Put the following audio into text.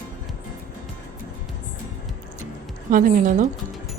வதங்கினதும்.